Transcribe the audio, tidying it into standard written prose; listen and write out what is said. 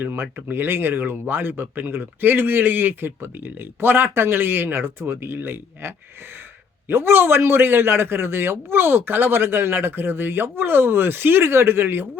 மட்டும் இளைஞர்களும் வாலிப பெண்களும் கேள்விகளையே கேட்பது இல்லை, போராட்டங்களையே நடத்துவது இல்லை. எவ்வளோ வன்முறைகள் நடக்கிறது, எவ்வளோ கலவரங்கள் நடக்கிறது, எவ்வளோ சீர்கேடுகள், எவ்வளோ.